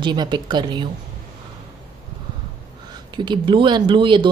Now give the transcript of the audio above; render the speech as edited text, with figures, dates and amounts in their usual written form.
जी मैं पिक कर रही हूँ, क्योंकि blue and blue ये।